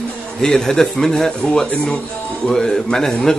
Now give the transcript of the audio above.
هي الهدف منها هو انه معناها.